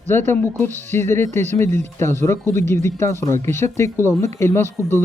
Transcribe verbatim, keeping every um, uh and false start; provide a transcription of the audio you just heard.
Zaten bu kod sizlere teslim edildikten sonra, kodu girdikten sonra arkadaşlar, tek kullanımlık elmas kodları.